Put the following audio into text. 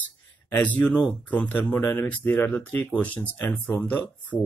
As you know, from thermodynamics there are the 3 questions and from the 4.